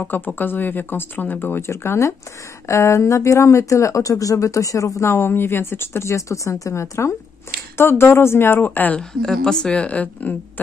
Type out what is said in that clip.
Pokazuje, w jaką stronę było dziergane. Nabieramy tyle oczek, żeby to się równało mniej więcej 40 cm. To do rozmiaru L pasuje.